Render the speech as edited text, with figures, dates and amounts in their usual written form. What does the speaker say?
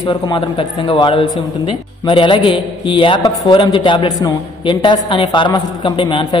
వరకు మాత్రం ఖచ్చితంగా వాడవలసి ఉంటుంది. మరి అలాగే ఈ యాపప్ 4 mg tablets ను ఇంటాస్ అనే pharmaceutical company manufacture.